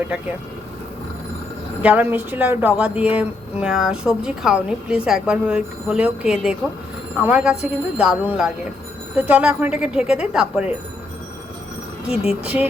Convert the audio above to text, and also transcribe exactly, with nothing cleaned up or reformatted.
এটাকে। যারা মিষ্টি লাউ ডগা দিয়ে সবজি খাওনি, প্লিজ একবার হলেও খেয়ে দেখো, আমার কাছে কিন্তু দারুণ লাগে। তো চলো এখন এটাকে ঢেকে দিই, তারপরে কি দিচ্ছি।